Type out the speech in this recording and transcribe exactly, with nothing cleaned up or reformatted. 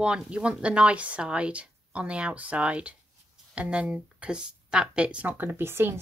Want, you want the nice side on the outside, and then because that bit's not gonna be seen.